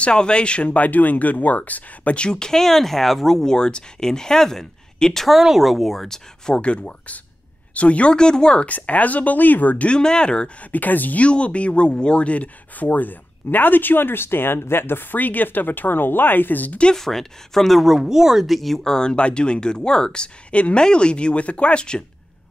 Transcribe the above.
Salvation by doing good works, but you can have rewards in heaven, eternal rewards for good works. So your good works as a believer do matter because you will be rewarded for them. Now that you understand that the free gift of eternal life is different from the reward that you earn by doing good works, it may leave you with a question.